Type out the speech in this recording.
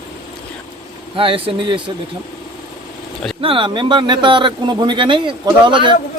হ্যাঁ, এসে নিজে এসে দেখলাম। না না, মেম্বার নেতার কোনো ভূমিকা নেই। কথা হলো যে